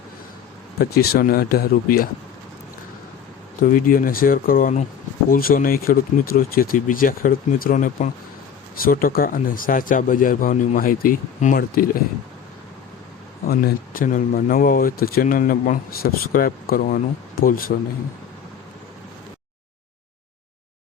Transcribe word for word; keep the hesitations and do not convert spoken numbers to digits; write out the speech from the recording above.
પચીસો ને અઢાર રૂપિયા. તો વિડીયોને શેર કરવાનું ભૂલશો નહીં ખેડૂત મિત્રો, જેથી બીજા ખેડૂત મિત્રોને પણ સો ટકા અને સાચા બજાર ભાવની માહિતી મળતી રહે. અને ચેનલમાં નવા હોય તો ચેનલને પણ સબસ્ક્રાઈબ કરવાનું ભૂલશો નહીં.